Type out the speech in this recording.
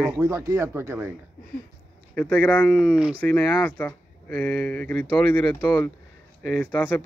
Lo cuido aquí hasta que venga. Este gran cineasta, escritor y director, está.